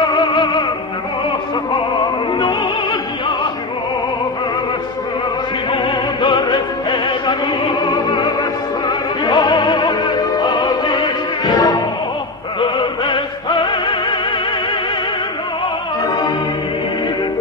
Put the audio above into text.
Ne posso fare. Nulla. Sinon de rester. Sinon de rester l'ami. Sinon, ah oui, sinon de rester l'ami.